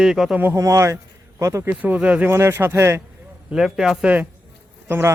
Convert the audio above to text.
কত মোহময়, কত কিছু যে জীবনের সাথে লেপ্টে আছে তোমরা।